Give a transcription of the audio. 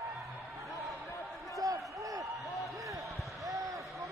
Good job, lift, lift. Yes, go.